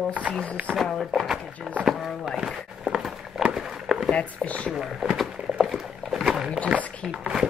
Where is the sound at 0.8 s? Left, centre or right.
Centre.